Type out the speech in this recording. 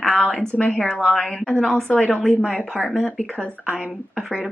Out into my hairline. And then also I don't leave my apartment because I'm afraid of